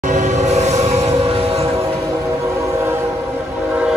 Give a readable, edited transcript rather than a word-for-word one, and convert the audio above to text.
(no speech)